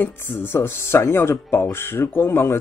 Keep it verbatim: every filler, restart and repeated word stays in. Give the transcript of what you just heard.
紫色闪耀着宝石光芒的。